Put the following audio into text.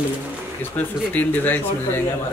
इसमें 15 डिज़ाइन मिल जाएंगे हमारे।